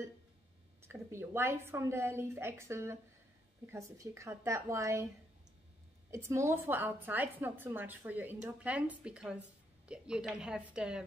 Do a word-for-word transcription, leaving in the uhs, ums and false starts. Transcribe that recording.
It's gonna be away from the leaf axil, because if you cut that way, it's more for outside, it's not so much for your indoor plants, because you don't have the